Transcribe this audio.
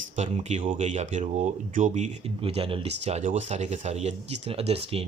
Sperm की हो गई या फिर वो जो भी वेजाइनल डिस्चार्ज है वो सारे के सारे, या जिस तरह अदर स्ट्रेन।